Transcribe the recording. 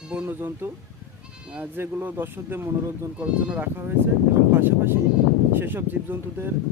বন্যজন্তু, যেগুলো দর্শকদের মনোরঞ্জন করার জন্য রাখা হয়েছে এবং পাশাপাশি সেসব জীবজন্তুদের।